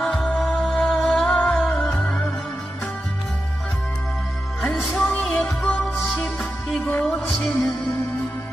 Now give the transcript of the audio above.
한 송이의 꽃이 피고 지는.